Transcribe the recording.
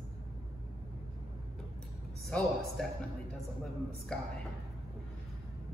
Psoas definitely doesn't live in the sky.